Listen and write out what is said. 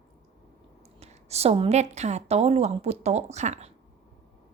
สมเด็จขาโต๊ะหลวงปู่โต๊ะค่ะ